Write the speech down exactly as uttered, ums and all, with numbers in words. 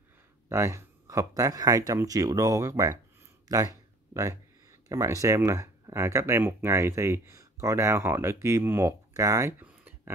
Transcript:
Đây, hợp tác hai trăm triệu đô các bạn. Đây, đây, các bạn xem nè. À, cách đây một ngày thì CoinDAO họ đã ghim một cái.